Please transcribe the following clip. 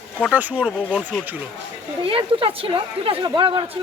কটা শুয়োর বন শুয়োর ছিল? এক দুটা ছিল, বড় বড় ছিল।